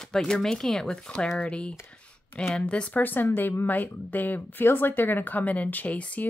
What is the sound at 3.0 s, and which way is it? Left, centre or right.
Speech, left.